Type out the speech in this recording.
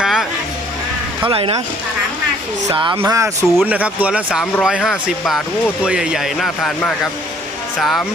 เท่าไหร่นะ 350 นะครับ ตัวละ 350 บาท โอ้ ตัวใหญ่ ๆ น่าทานมากครับ